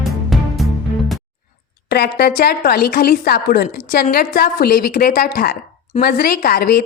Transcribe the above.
ट्रॅक्टरच्या ट्रॉलीखाली सापडून चंदगडचा फुले विक्रेता ठार. मजरे कारवे.